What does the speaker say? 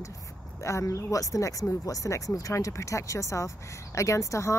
What's the next move? What's the next move? Trying to protect yourself against a harm.